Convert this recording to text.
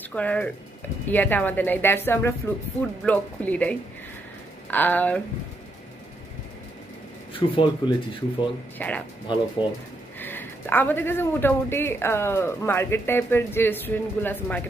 করার ইয়াটা আমাদের নাই, দ্যাটস আমরা ফুড ব্লগ খুলি নাই। আর সুফল খুলেছি, সুফল, সারা ভালো ফল। আমাদের কাছে মোটামুটি মার্কেট টাইপের যে রেস্টুরেন্টগুলো আছে, মার্কেট।